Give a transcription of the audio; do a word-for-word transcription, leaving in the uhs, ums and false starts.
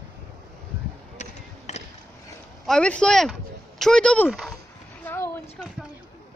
I will fly out. Try double. No, I'm just gonna fly out.